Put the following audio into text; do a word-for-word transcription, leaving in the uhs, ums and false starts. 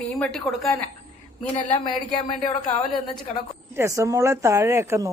മീൻ വെട്ടി കൊടുക്കാനാ. മീനെല്ലാം മേടിക്കാൻ വേണ്ടി അവിടെ കാവൽ നിന്നു കിടക്കും. രസമോളെ താഴെയൊക്കെ.